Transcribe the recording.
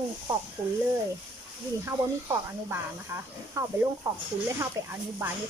คอกขุนเลย อยู่นี่เฮาบ่มีคอกอนุบาลนะคะ เฮาไปลงคอกขุนเลย เฮาไปอนุบาลอยู่